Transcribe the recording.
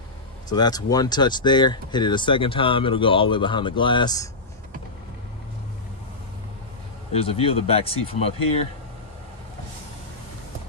So that's one touch there. Hit it a second time, it'll go all the way behind the glass. There's a view of the back seat from up here.